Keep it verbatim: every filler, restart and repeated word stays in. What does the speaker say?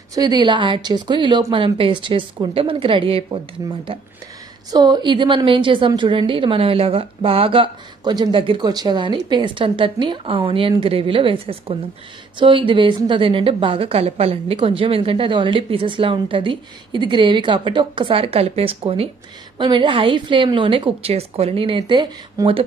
So ఇది ఇలా add చేసుకుని ఈలోపు మనం పేస్ట్ చేసుకుంటే మనకి రెడీ అయిపోద్ది అనమాట. సో ఇది మనం ఏం చేసాం చూడండి, ఇది మనం ఇలాగా బాగా కొంచెం దగ్గరికి వచ్చా కానీ పేస్ట్ అంతటిని ఆ ఆనియన్ గ్రేవీలో వేసేసుకుందాం. సో ఇది వేసిన తర్వాత ఏంటంటే బాగా కలపాలండి కొంచెం, ఎందుకంటే అది ఆల్రెడీ పీసెస్లా ఉంటుంది, ఇది గ్రేవీ కాబట్టి ఒక్కసారి కలిపేసుకొని మనం ఏంటంటే హై ఫ్లేమ్లోనే కుక్ చేసుకోవాలి. నేనైతే మూత